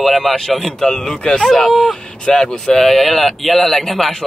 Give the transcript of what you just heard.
Nem mással, mint a Lucas. Hello! Szervusz! Jelenleg nem más.